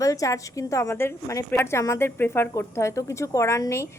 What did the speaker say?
Charge কিন্তু আমাদের মানে চার্জ আমাদের প্রেফার করতে হয়, তো কিছু করার নেই।